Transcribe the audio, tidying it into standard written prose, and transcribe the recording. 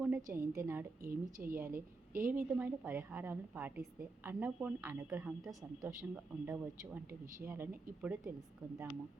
అన్నపూర్ణ జయంతి నాడు ఏమి చేయాలి, ఏ విధమైన పరిహారాలను పాటిస్తే అన్నపూర్ణ అనుగ్రహంతో సంతోషంగా ఉండవచ్చు వంటి విషయాలను ఇప్పుడు తెలుసుకుందాము.